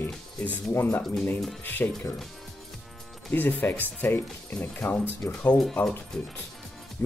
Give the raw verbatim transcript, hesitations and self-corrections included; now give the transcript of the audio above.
is one that we named Shaker. These effects take in account your whole output.